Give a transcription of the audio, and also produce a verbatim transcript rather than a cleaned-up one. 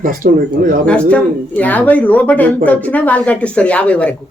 నష్టం లేకుండా యాభై నష్టం యాభై లోపల ఎంత వచ్చినా వాళ్ళు కట్టిస్తారు యాభై వరకు.